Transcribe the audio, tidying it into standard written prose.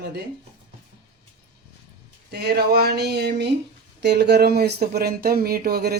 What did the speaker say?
मध्ये ते हे रवा आणि हे मी तेल गरम होईस्तोपर्यंत मीठ वगैरे.